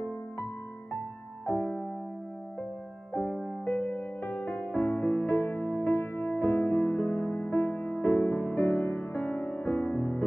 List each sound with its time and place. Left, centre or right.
1.4 s music: left
3.2 s music: left